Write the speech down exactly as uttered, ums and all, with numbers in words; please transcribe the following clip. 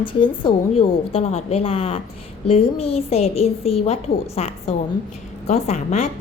ชื้นสูงอยู่ตลอดเวลา หรือมีเศษอินทรีย์วัตถุสะสม ก็สามารถ